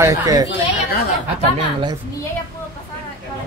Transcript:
Es que... Ah, también la jefa. Ni ella pudo pasar.